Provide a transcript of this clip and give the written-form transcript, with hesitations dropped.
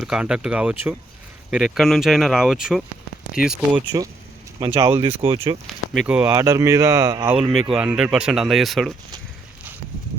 Contact కావచ్చు. మీరు ఎక్కడి నుంచి అయినా రావచ్చు, తీసుకోవచ్చు, మంచి ఆవులు తీసుకోవచ్చు. మీకు ఆర్డర్ మీద ఆవులు మీకు 100% అందజేస్తాడు.